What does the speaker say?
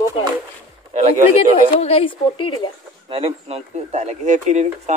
ഇളകി വന്നിട്ടുണ്ട്. പൊട്ടിയിട്ടില്ല. എന്നാലും നമുക്ക് തലയ്ക്ക് സേഫ്റ്റി.